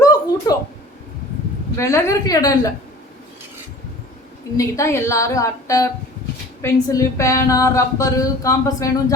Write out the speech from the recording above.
கூட்டம், விலகிறதுக்கு இடம் இல்லை. இன்னைக்கு தான் எல்லாரும் அட்டை, பென்சிலு, பேனா, ரப்பரு, காம்பஸ் வேணும்.